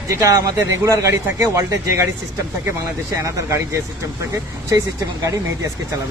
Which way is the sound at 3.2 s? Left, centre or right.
Right.